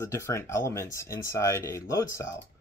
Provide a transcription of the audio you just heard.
The different elements inside a load cell.